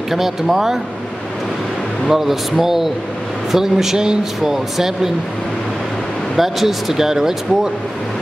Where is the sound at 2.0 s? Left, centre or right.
Centre.